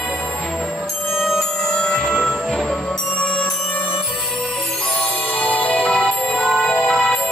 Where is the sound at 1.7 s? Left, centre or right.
Centre.